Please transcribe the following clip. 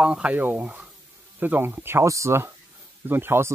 还有这种条石，